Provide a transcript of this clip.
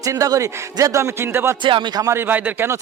চিন্তা করি যেহেতু আমি কিনতে পারছি, আমি খামারি ভাইদের কেন।